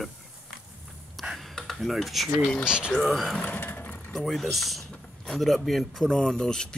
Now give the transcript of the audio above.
And I've changed the way this ended up being put on. Those